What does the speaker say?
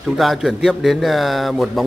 Chúng ta chuyển tiếp đến một bóng.